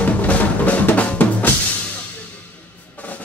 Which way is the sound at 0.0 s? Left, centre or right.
Left.